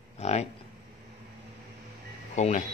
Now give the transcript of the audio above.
Đấy. Khung này.